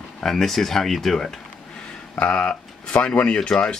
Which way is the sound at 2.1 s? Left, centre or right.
Left.